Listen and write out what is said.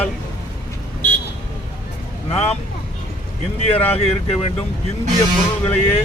நாம் இந்தியராக இருக்க வேண்டும். இந்திய பொருள்களையே.